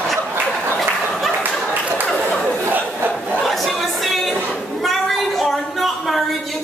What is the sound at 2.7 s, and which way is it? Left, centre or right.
Crowd, right.